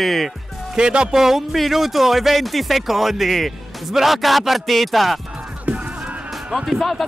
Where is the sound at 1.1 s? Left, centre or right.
Centre.